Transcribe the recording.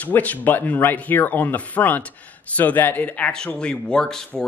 Switch button right here on the front so that it actually works for